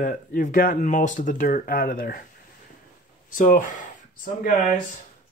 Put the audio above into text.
That you've gotten most of the dirt out of there. So some guys